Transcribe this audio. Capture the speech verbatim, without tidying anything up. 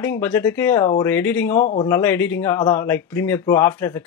Starting பட்ஜெட்டுக்கு ஒரு எடிட்டிங்கும் ஒரு நல்ல எடிட்டிங்கும், அதான் like Premiere Pro, After Effects.